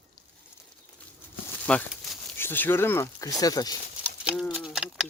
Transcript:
Bak şu taşı gördün mü? Kristal taş.